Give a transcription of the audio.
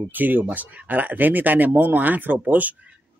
Κύριου μας. Άρα δεν ήταν μόνο άνθρωπος.